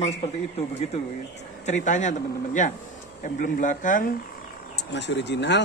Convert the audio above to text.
Seperti itu, begitu ceritanya teman-teman ya. Emblem belakang masih original.